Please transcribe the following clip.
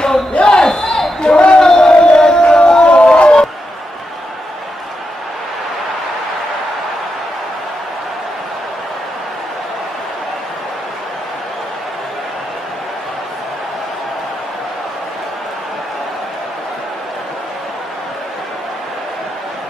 Yes!